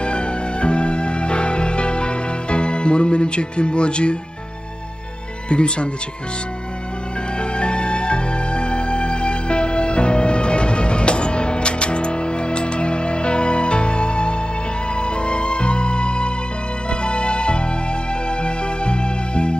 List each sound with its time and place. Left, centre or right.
0.0 s music: left
5.5 s speech: left
7.3 s music: left